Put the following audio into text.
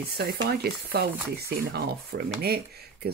So if I just fold this in half for a minute, because